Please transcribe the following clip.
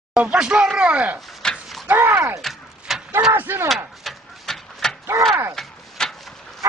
Пошла, Роя! Давай! Давай, сына! Давай!